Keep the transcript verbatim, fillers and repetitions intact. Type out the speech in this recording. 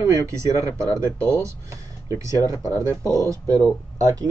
Yo quisiera reparar de todos. Yo quisiera reparar de todos, pero aquí en